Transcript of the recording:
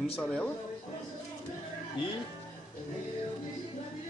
Mussarela. E.